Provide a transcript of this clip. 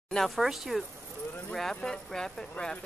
Now first you wrap it, wrap it, wrap.